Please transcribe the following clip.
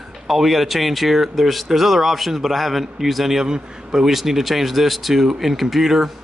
All we got to change here, there's other options, but I haven't used any of them. But we just need to change this to in computer.